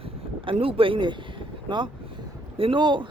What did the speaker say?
အနုပိန်နေနော်။ နင်တို့။